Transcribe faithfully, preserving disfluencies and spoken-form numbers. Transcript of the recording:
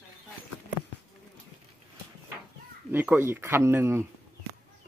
นี่ก็อีกคันหนึ่ง